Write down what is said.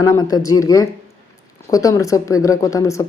ಮತ್ತು ಜೀರಿಗೆ, ಕೊತ್ತಂಬರಿ ಸೊಪ್ಪು ಇದ್ರೆ ಕೊತ್ತಂಬರಿ ಸೊಪ್ಪು.